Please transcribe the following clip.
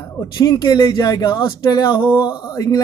और छीन के ले जाएगा, ऑस्ट्रेलिया हो, इंग्लैंड।